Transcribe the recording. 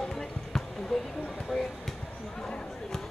And then you go.